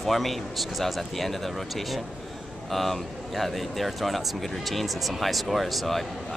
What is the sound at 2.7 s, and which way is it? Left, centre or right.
Speech, centre.